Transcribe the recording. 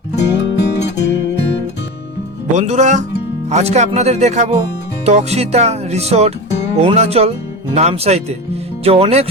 বন্ধুরা, আজকে আপনাদের দেখাবো তকসিতা রিসোর্ট অরুণাচল নামসাইতে, যে অনেক।